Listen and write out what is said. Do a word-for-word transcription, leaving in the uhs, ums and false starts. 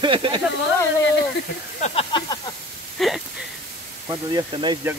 ¿Cuántos días tenéis ya?